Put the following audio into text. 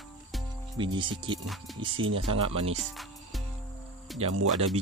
Biji sikit ni, isinya sangat manis. Jambu ada biji.